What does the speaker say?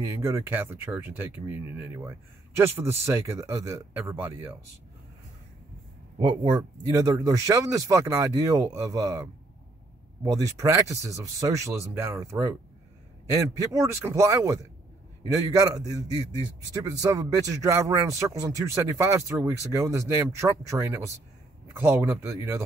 Go to a Catholic church and take communion anyway, just for the sake of everybody else. What we're, you know, they're shoving this fucking ideal of, well, these practices of socialism down our throat, and people were just complying with it. You know, you got these stupid son of a bitches driving around in circles on 275s 3 weeks ago in this damn Trump train that was clogging up the, you know, the